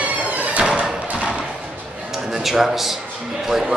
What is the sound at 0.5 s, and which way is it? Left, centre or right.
Music, right.